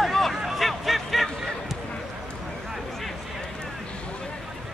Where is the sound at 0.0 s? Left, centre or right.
Centre.